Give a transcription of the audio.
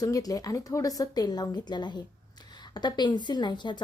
घेतले आणि थोडंसं तेल लावून घेतलेलं आहे. आता पेन्सिल नाही ह्या.